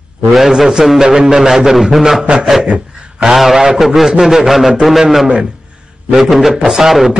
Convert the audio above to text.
Who has seen the wind neither you nor I. हाँ, हवा को किसने देखा, न तूने न मैंने, लेकिन जब पसार होती।